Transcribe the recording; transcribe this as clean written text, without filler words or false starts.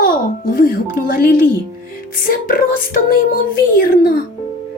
Вигукнула Лілі. Це просто неймовірно.